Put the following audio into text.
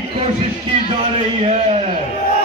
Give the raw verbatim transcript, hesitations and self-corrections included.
कोशिश की जा रही है।